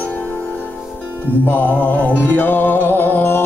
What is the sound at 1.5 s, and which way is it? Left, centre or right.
Music, left.